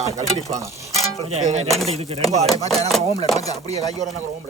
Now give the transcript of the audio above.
கண்டுபிடிப்பாங்க. ரெண்டு இதுக்கு ரெண்டு. மச்சான், எனக்கு ஓம்லெட் மச்சான், அப்படியே கையோட எனக்கு ஒரு ஓம்லெட்.